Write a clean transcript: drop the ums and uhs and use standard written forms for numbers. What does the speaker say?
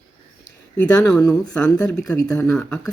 ವಿಧಾನವನ್ನು ಸಾಂದರ್ಭಿಕ ವಿಧಾನ.